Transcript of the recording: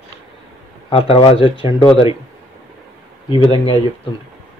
ఆ తర్వాత చండోదరి ఈ విధంగా చెప్తుంది.